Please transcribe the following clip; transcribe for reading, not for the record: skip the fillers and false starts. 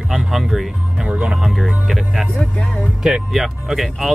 I'm hungry and we're going to Hungary. Get it? Yes. You look good. Okay, yeah, okay.